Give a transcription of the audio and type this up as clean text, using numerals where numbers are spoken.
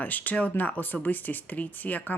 Ще одна особистість трійці, яка